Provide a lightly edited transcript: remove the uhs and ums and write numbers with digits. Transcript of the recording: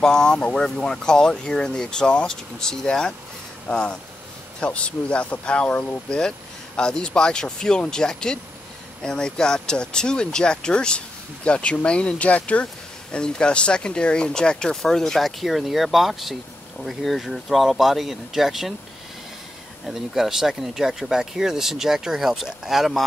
Bomb or whatever you want to call it here in the exhaust. You can see that. Helps smooth out the power a little bit. These bikes are fuel injected, and they've got two injectors. You've got your main injector, and you've got a secondary injector further back here in the airbox. See, over here is your throttle body and injection. And then you've got a second injector back here. This injector helps atomize.